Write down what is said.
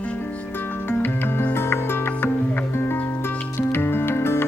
6, 7, 9.